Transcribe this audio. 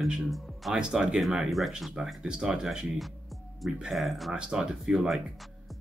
I started getting my erections back. They started to actually repair, and I started to feel like